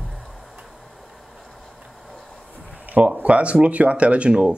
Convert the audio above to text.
Ó, quase bloqueou a tela de novo.